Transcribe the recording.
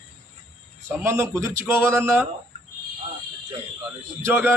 సంబంధం కుదుర్చుకోవాలన్నా, ఉద్యోగాలు.